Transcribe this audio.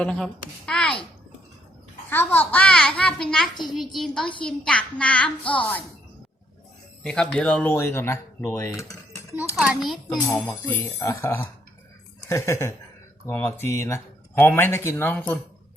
นะครับ ใช่ เขาบอกว่าถ้าเป็นนักชิมจริงๆต้องชิมจากน้ำก่อน นี่ครับ เดี๋ยวเราโรยก่อนนะโรย หนูขอนิดนึง ต้นหอมผักชี หอมผักชีนะหอมไหมนะกินน้องตุน